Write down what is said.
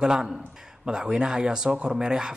Galaan. Madaxweynaha ayaa soo kormeeray.